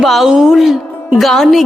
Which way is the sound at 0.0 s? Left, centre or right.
Centre.